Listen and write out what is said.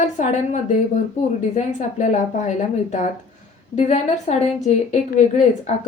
साड्यांमध्ये भरपूर डिझाईन्स आपल्याला पाहायला मिळतात. डिझायनर साड्यांचे एक वेगळेच.